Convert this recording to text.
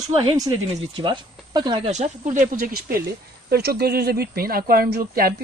Sula hemsi dediğimiz bitki var. Bakın arkadaşlar, burada yapılacak iş belli. Böyle çok gözünüzde büyütmeyin. Akvaryumculuk yani.